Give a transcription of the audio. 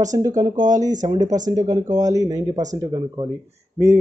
కనుక్కోవాలి, 70% కనుక్కోవాలి, 90% కనుక్కోవాలి. మీ.